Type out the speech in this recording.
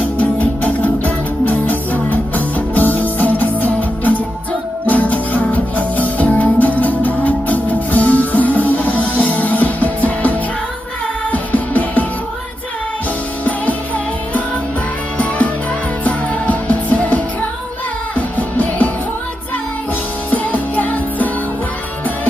เหนื่อยแต่ก็รักมาฝาก เซ็กเซ็กจะจุ๊บหน้าผากเธอน่ารักที่คนเธอ เธอเข้ามาในหัวใจ ไม่ให้ออกไปแล้วนะเธอ เธอเข้ามาในหัวใจ จะกักเธอไว้ไม่